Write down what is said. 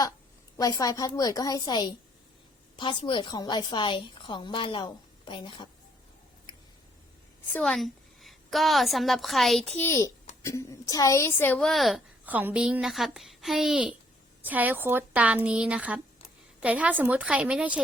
Wi-Fi password ก็ให้ใส่ password ของ Wi-Fi ของบ้านเราไปนะครับ ส่วนก็สำหรับใครที่ ใช้เซิร์ฟเวอร์ของ Bing นะครับ ให้ใช้โค้ดตามนี้นะครับ แต่ถ้าสมมุติใครไม่ได้ใช้